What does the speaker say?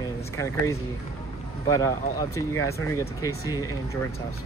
And it's kind of crazy. But I'll update you guys when we get to Casey and Jordan's house.